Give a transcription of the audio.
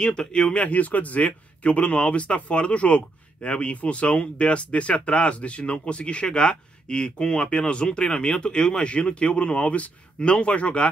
Quinta, eu me arrisco a dizer que o Bruno Alves está fora do jogo, né, em função desse atraso, desse não conseguir chegar, e com apenas um treinamento, eu imagino que o Bruno Alves não vai jogar.